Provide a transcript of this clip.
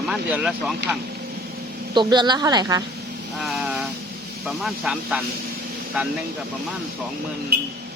ประมาณเดือนละสองครั้ง ตกเดือนละเท่าไหร่คะ ประมาณ3 ตัน ตันหนึ่งก็ประมาณ20,000